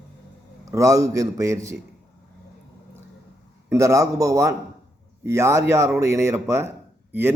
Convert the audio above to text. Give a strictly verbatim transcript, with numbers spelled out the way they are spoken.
ராகு கேது பெயர்ச்சி. இந்த ராகு பகவான் யார் யாரோடு இணையிறப்ப.